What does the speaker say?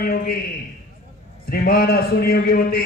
योगी श्रीमान असून योगी होते.